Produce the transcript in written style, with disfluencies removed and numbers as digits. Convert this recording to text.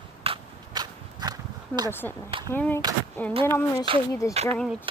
I'm gonna go sit in the hammock, and then I'm gonna show you this drainage.